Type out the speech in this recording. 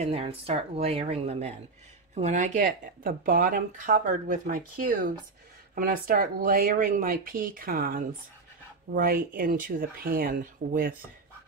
In there and start layering them in. And when I get the bottom covered with my cubes, I'm going to start layering my pecans right into the pan with